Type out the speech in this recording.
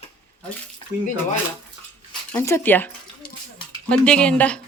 ಅಂಚತ್ಯಾ ಮಧ್ಯಗೆಂಡ.